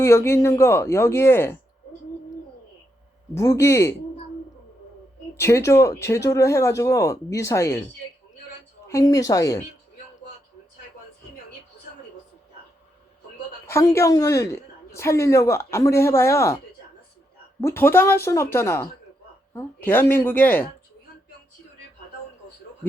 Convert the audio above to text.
여기 있는 거 여기에 무기 제조를 해가지고 미사일, 핵미사일, 환경을 살리려고 아무리 해봐야 뭐 더 당할 순 없잖아. 어? 대한민국에.